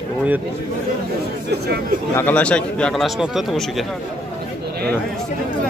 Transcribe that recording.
17. Yaqinlashib qolibdi tug'ishiga. Mana.